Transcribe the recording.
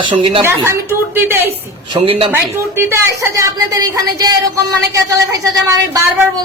সঙ্গীর নাম কি? আমি ট্যুর দিতে আইছি। ভাই, সঙ্গীর নাম কি? ট্যুর দিতে আইসা যে আপনাদের এখানে যে এরকম মানে কেচালে ফাইসা যে আমি বারবার।